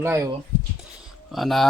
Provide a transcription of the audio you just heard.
લાવ્યો અને.